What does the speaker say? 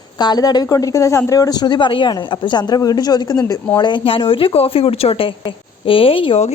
കാല് തടവിക്കൊണ്ടിരിക്കുന്ന ചന്ദ്രയോട് ശ്രുതി പറയുകയാണ്. അപ്പോൾ ചന്ദ്ര വീണ്ടും ചോദിക്കുന്നുണ്ട്, മോളെ ഞാൻ ഒരു കോഫി കുടിച്ചോട്ടെ? ഏയ് യോഗ.